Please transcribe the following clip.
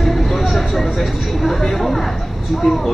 In Deutschland ca. 60 Rubel Währung. Zu den